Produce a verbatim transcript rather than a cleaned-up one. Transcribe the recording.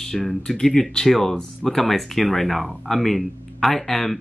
To give you chills. Look at my skin right now. I mean, I am